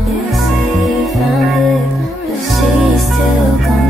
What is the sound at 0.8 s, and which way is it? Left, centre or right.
Music, centre.